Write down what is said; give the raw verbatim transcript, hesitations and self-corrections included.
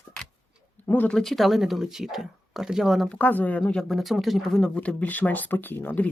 Можуть летіти, але не долетіти. Карта дьявола нам показує, ну, якби на цьому тижні повинно бути більш-менш спокійно. Дивіться.